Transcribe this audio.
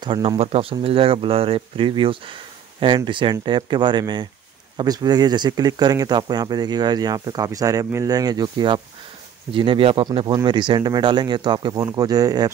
Third number पे option मिल जाएगा blur app previews and recent app के बारे में। अब इस पर देखिए जैसे क्लिक करेंगे तो आपको यहाँ पे देखिएगा यहाँ पे काफ़ी सारे ऐप मिल जाएंगे, जो कि आप जिन्हें भी आप अपने फ़ोन में रिसेंट में डालेंगे तो आपके फ़ोन को जो है ऐप्स।